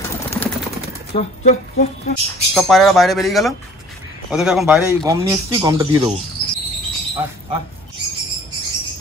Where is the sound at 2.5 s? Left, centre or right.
Centre.